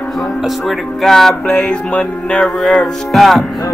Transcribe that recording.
I swear to God, Blaze, money never ever stop.